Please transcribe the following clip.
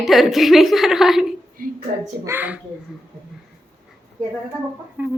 હરખી નહીં કરવાની. કરજે, પપ્પા કહેજે. કહેતા હતા પપ્પા.